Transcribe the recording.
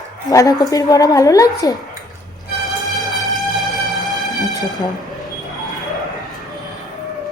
বাঁধাকপির বড়া ভালো লাগছে? আচ্ছা খাও।